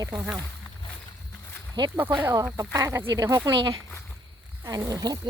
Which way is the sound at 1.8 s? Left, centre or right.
Right.